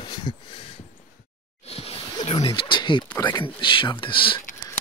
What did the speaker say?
I don't have tape, but I can shove this.